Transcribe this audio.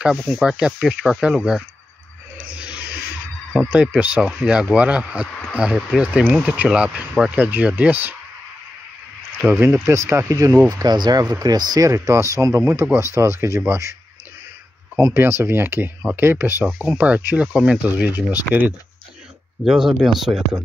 Acaba com qualquer peixe de qualquer lugar. Então tá aí, pessoal. E agora a represa tem muita tilápia. Qualquer dia desse, tô vindo pescar aqui de novo, que as árvores cresceram, então a sombra muito gostosa aqui debaixo. Compensa vir aqui, ok, pessoal? Compartilha, comenta os vídeos, meus queridos. Deus abençoe a todos.